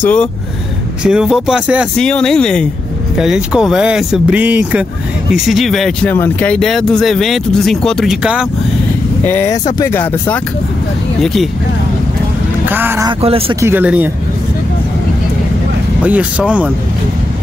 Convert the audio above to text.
Se não for pra ser assim, eu nem venho. Que a gente conversa, brinca e se diverte, né, mano? Que a ideia dos eventos, dos encontros de carro é essa pegada, saca? E aqui? Caraca, olha essa aqui, galerinha. Olha só, mano.